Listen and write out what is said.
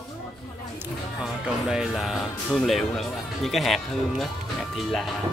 Trong đây là hương liệu nè các bạn, những cái hạt hương á, hạt thì là.